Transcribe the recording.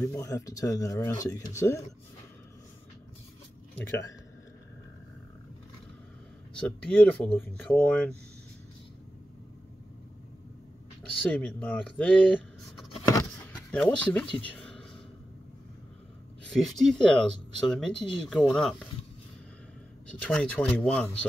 We might have to turn that around so you can see it. Okay. It's a beautiful looking coin. C mint mark there. Now, what's the mintage? 50,000. So the mintage has gone up. So 2021. So